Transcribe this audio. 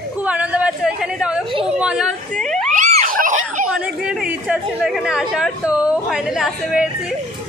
খুব আনন্দ পাচ্ছে এখানে, তো আমাদের খুব মজা হচ্ছে। অনেকদিন একটা ইচ্ছা ছিল এখানে আসার, তো ফাইনালি আসতে পেরেছি।